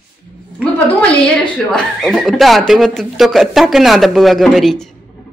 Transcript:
Мы подумали, я решила. Да, ты вот только так и надо было говорить.